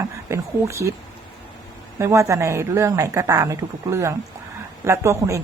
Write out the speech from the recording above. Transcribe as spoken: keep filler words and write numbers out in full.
เป็นคู่คิด ไม่ว่าจะในเรื่องไหนก็ตามในทุกๆเรื่อง และตัวคุณเอง